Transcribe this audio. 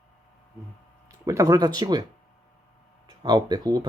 일단 그러다 치고요. 9배, 9 곱하기.